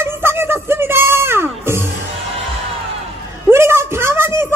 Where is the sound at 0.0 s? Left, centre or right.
Right.